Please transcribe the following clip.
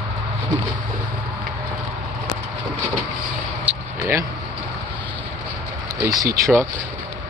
Yeah. AC truck.